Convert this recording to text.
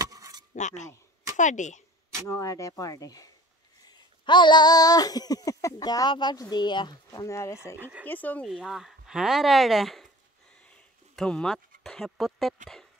Nei. Nei. Ferdig. Nå er det ferdig. Halla! Da var det. Kan gjøre seg ikke så mye. Her er det tomat, potet.